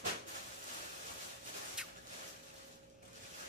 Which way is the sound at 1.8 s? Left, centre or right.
Centre.